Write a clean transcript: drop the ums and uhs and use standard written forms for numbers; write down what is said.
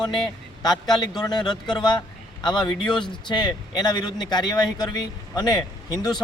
તાત્કાલિક ધોરણે રદ કરવા, આવા વિડીયોઝ છે એના વિરુદ્ધની કાર્યવાહી કરવી અને હિન્દુ.